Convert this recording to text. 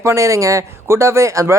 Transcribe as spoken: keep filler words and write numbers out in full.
பண்ணிடுங்க. கூடவே அந்த.